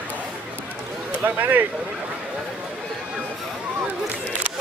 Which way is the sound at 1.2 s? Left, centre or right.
Right.